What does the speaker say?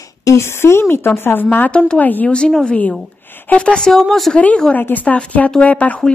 Η φήμη των θαυμάτων του Αγίου Ζηνοβίου έφτασε όμως γρήγορα και στα αυτιά του έπαρχου.